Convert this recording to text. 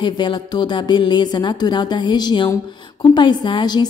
Revela toda a beleza natural da região, com paisagens.